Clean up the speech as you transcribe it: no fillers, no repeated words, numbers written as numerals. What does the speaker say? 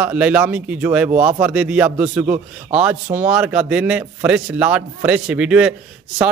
नीलामी की जो है वो ऑफर दे दी आप दोस्तों को। आज सोमवार का दिन है, फ्रेश लाट फ्रेश वीडियो है।